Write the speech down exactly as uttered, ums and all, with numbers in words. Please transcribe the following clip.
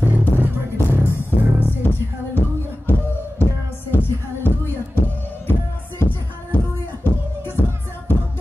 Break it down. Girls hit you, hallelujah. Girls hit you, hallelujah. Girls hit you, hallelujah. 'Cause Uptown Funk.